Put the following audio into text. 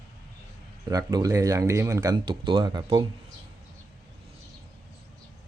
รักดูแลอย่างดีเหมือนกันทุกตัวครับผม